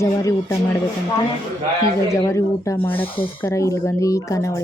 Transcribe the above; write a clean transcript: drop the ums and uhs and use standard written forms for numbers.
ಜವಾರಿ ಊಟ ಮಾಡಬೇಕಂತ. ಈಗ ಜವಾರಿ ಊಟ ಮಾಡೋಕ್ಕೋಸ್ಕರ ಇಲ್ಲಿ ಬಂದ್ವಿ ಈ ಖಾನಾವಳಿ.